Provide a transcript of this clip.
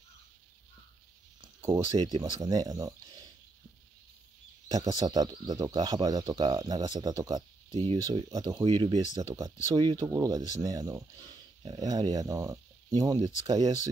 構成といいますかね、高さだとか幅だとか長さだとかっていう、そういう、あとホイールベースだとかって、そういうところがですね、やはり日本で使いやすい。